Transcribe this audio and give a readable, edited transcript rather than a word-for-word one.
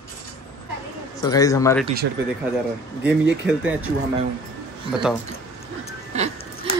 So guys हमारे T shirt पे देखा जा रहा है गेम, ये खेलते हैं चूहा मैं हूँ, बताओ।